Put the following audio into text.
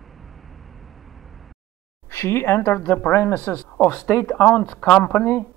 She entered the premises of state-owned company.